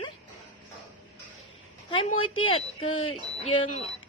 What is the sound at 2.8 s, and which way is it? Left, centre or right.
Speech, left.